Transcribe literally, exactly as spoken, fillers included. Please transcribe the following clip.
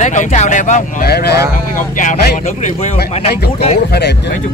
Đấy, cổng chào đẹp không? Đẹp đẹp. Cái cổng chào này mà đứng review mấy, mấy chục cũ là phải đẹp chứ.